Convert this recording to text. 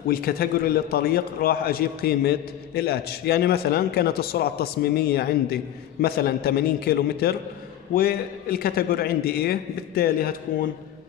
وال category للطريق راح أجيب قيمة ال H. يعني مثلا كانت السرعة التصميمية عندي مثلا 80 كيلو متر وال category عندي A، بالتالي هتكون.